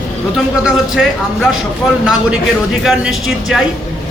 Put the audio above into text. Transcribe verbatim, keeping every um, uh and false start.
প্রথম কথা হচ্ছে, আমরা সকল নাগরিকের অধিকার নিশ্চিত চাই।